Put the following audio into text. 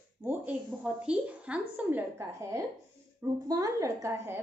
वो एक बहुत ही हैंडसम लड़का है, रूपवान लड़का है।